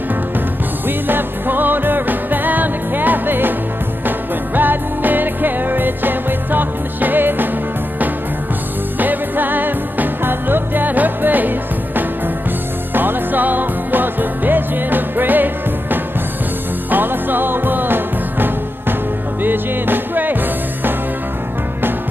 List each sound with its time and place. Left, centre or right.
0.8 s music: right
4.6 s music: right
9.0 s music: right